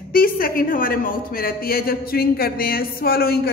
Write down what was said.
30 second हमारे mouth में रहती है। जब च्युइंग करते हैं, स्वॉलोइंग।